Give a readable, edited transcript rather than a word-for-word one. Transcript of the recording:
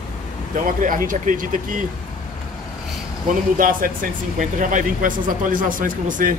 Então a gente acredita que quando mudar a 750 já vai vir com essas atualizações que você